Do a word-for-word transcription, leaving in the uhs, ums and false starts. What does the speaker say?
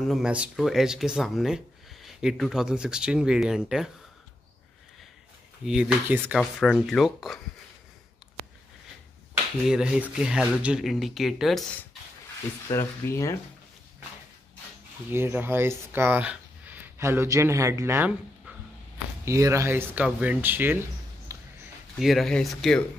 हम लोग Maestro as के सामने। ये दो हज़ार सोलह वेरिएंट है। ये देखिए इसका फ्रंट लुक, ये रहे इसके हैलोजन इंडिकेटर्स, इस तरफ भी हैं। ये रहा इसका हैलोजन हेडलैम्प, ये रहा इसका विंडशील्ड, ये रहे इसके।